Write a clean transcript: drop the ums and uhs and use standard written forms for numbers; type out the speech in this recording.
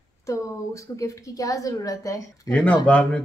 तो उसको गिफ्ट की क्या ज़रूरत है। ये ना बाद में।